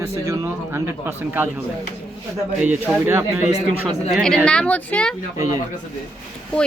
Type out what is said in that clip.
জন্য 100% কাজ হবে। এই যে ছবিটা আপনার স্ক্রিনশট দিয়ে এটার নাম হচ্ছে এই যে। কই?